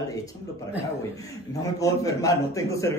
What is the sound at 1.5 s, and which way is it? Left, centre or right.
A man's voice, centre.